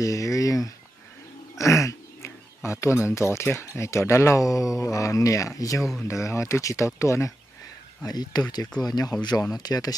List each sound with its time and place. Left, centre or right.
0.0 s a sound: left
3.5 s speech: left
8.0 s speech: left